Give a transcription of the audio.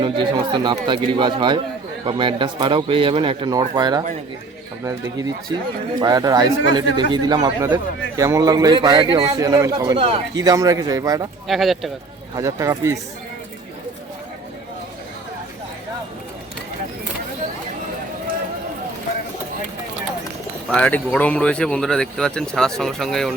যে সমস্ত নাপ্তা গিরিবাজ হয় বা ম্যাড্রাস পায়রাও পেয়ে যাবেন। একটা নর পায়রা আপনাদের দেখিয়ে দিচ্ছি, পায়রাটার আইস কোয়ালিটি দেখিয়ে দিলাম আপনাদের। কেমন লাগলো এই পায়রাটি অবশ্যই জানাবেন কমেন্ট করে। কী দাম রেখেছো এই পায়রাটা? 1000 টাকা। 1000 টাকা পিস। পায়রাটি গরম রয়েছে বন্ধুরা, দেখতে পাচ্ছেন, ছাড়ার সঙ্গে সঙ্গে।